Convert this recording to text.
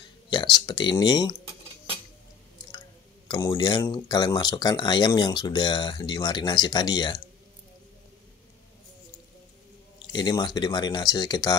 Ya, seperti ini. Kemudian kalian masukkan ayam yang sudah dimarinasi tadi ya. Ini Mas Bri marinasi sekitar